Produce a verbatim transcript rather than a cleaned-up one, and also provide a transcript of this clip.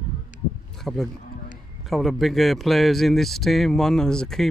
Couple of couple of big uh, players in this team. One is a key.